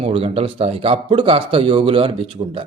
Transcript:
3 గంటల స్థాయికి. అప్పుడు కాస్త యోగులు అనిపించుకుంటారు.